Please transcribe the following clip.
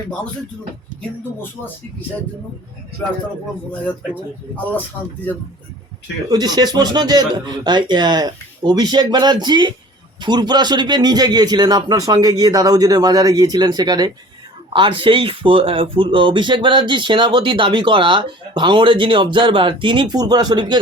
মানুষের জন্য, হিন্দু মুসলমান শিখ ইসাইয়ের জন্য প্রার্থনা করবো, মোনাজাত করবো, আল্লাহ শান্তি যেন। ওই যে শেষ প্রশ্ন যে অভিষেক ব্যানার্জি ফুরফুরা শরীফে নিজে গিয়েছিলেন, আপনার সঙ্গে গিয়ে দাদা হুজুরের মাজারে গিয়েছিলেন সেখানে, আর সেই অভিষেক ব্যানার্জির সেনাপতি দাবি করা ভাঙড়ের যিনি অবজারভার, তিনি ফুরফুরা শরীফকে।